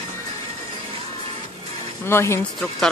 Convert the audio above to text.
Многие инструктора.